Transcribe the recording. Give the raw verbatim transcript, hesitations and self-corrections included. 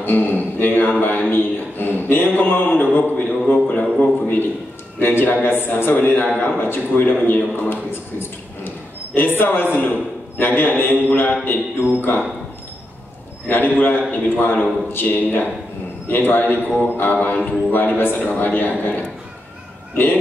Mm. Neŋŋamba amiina. Mm. Naye nkomawo omulundi ogwokubiri, ogwokola ogwokubiri, nenkiraga musawo naye n'agamba kikuwera mu nnyina Mukama Yesu Kristo. Essaawa zino nagenda nengula edduuka, naligula emitwalo kyenda, naye twaliko abantu baali basatu abalyagala, naye.